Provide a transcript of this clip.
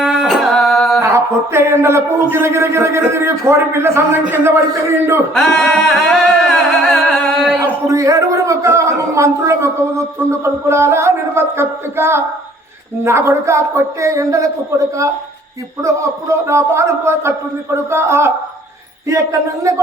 ఆ కొట్టే ఎండలకు గిరగిర గిరగిర తిరిగి కోడి పిల్ల సన్నం కింద పడిపోయిండు. అప్పుడు ఏడుగురు ముఖ మంత్రుల ముఖం చూస్తుండు, కొడుకులారా నేను బతకత్తుక నా కొడుక కొట్టే ఎండలకు కొడుక ఇప్పుడు అప్పుడు నా పాలు కట్టుంది కొడుక ఎక్కడ.